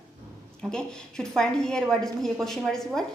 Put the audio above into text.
Okay, should find here what is here question, what is what?